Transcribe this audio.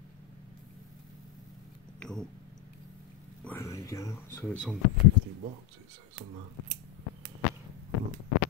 Oh, there you go. So it's on 50 watts, it says on the.